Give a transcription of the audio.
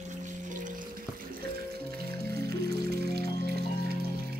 (no speech)